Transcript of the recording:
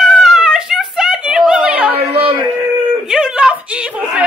You said you, William. I love it. You love evil, Bill.